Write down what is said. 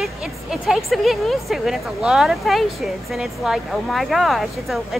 It takes some getting used to, and it's a lot of patience, and it's like, oh my gosh, it's